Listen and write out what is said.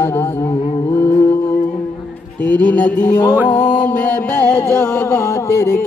आरज़ू, तेरी नदियों में बह जावा तेरे।